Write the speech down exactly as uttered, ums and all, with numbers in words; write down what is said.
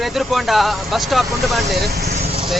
ಎದುರು ಪೋಂಡ bus stop ಉಂಡು ಬಂಡೇರು.